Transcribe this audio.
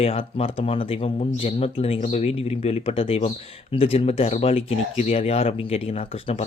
ஆத்மார்த்தமான தெய்வம். முன் ஜென்மத்தில் நீங்கள் ரொம்ப வேண்டி விரும்பி வழிபட்ட தெய்வம் இந்த ஜென்மத்தை அர்பாலிக்கு நிற்கிது. அது யார் அப்படின்னு கேட்டிங்கன்னா கிருஷ்ண.